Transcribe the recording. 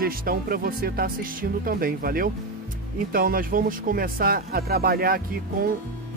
Sugestão para você estar assistindo também, valeu? Então nós vamos começar a trabalhar aqui com